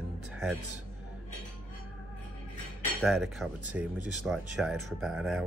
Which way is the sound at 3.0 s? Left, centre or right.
Centre.